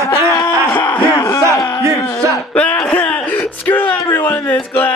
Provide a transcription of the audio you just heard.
You suck! You suck! Screw everyone in this class!